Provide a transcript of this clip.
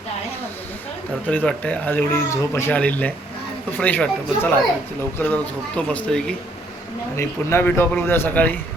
तरतरीत वाटतंय. आज एवढी झोप अशी आलेली नाही, तर फ्रेश वाटतं. पण चला, आता लवकर जरा झोपतो मस्तपैकी आणि पुन्हा भेटू आपण उद्या सकाळी.